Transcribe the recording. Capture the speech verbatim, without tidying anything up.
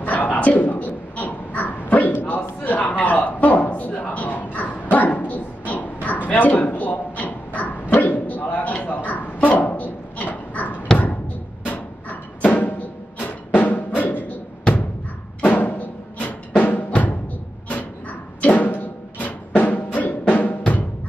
Two, three, 好，四行好了， Four, 四行哦， one, 没有反复哦。 Three, 好，来开始哦。 Four, one, two, three, four, one, two, three.